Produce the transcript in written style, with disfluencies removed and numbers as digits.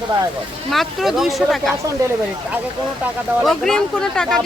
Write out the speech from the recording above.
টাকা গজ। মাত্র 200 টাকা। Cash on delivery, আগে কোনো টাকা দেওয়া লাগবে না। অগ্রিম কোনো টাকা।